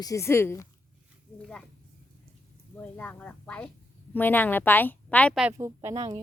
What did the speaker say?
ซื่อ นี่ได้ เมื่อยล่างแล้วไป ๆเมื่อยนั่งแล้วไป ไปไปพูไปนั่งอยู่